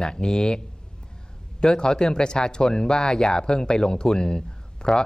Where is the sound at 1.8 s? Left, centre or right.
Left.